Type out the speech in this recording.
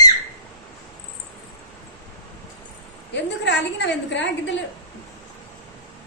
ఎందుకురా అలిగినావు? ఎందుకురా గిద్దలు?